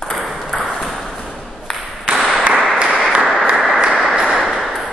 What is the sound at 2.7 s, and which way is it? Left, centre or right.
Applause, right.